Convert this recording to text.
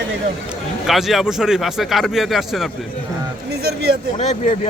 কাজী আবু শরীফ, আজকে কার বিয়েতে আসছেন আপনি? নিজের বিয়েতে। অনেক বিয়ে।